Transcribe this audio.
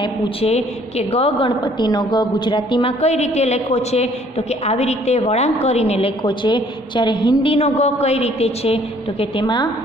આપ્યું છે કે ગ ગણપતિનો ગ ગુજરાતીમાં કઈ રીતે લખ્યો છે? તો કે આવી રીતે વળાંક કરીને લખ્યો છે. જ્યારે હિન્દીનો ગ કઈ રીતે છે? તો કે તેમાં.